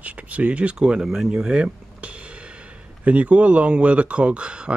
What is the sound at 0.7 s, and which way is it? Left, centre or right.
Speech, centre.